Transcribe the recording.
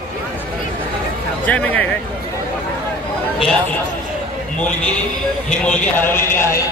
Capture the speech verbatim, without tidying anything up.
Jamming आहे काय? या मुलगी, ही मुलगी हरवलेली आहे.